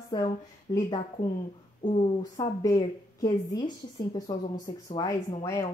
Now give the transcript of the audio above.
Lidar com o saber que existe sim pessoas homossexuais, não é?